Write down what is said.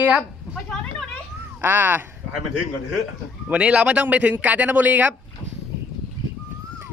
ครับ ไปช้อนให้หนูดิ ให้มันถึงก่อนเถอะ วันนี้เราไม่ต้องไปถึงกาญจนบุรีครับ